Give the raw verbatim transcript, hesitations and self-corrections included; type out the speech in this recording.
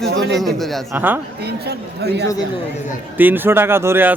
হ্যাঁ, তিনশো টাকা ধরে।